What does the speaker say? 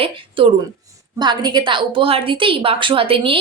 তরুণ। ভাগ্নিকে তা উপহার দিতেই বাক্স হাতে নিয়ে।